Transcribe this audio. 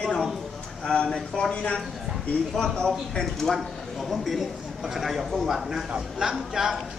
เนาะ ในข้อนี้นะที่ข้อตอบแทนที่วันของผมเป็นประธานายกของวัดนะหลังจาก